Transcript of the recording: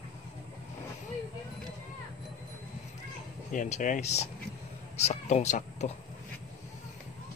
Yan siya guys. Saktong sakto.